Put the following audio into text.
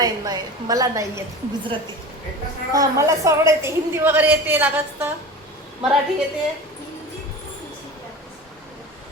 नाही नाही, मला नाही येत गुजराती. हा, मला सगळं येते. हिंदी वगैरे येते लागत तर मराठी येते.